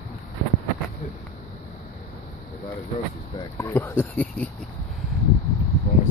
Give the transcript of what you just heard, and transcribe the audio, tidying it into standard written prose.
A lot of groceries back there.